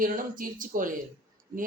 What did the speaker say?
రుణం తీర్చుకోలేరు.